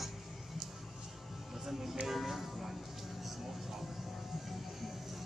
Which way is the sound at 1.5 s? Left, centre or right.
Centre.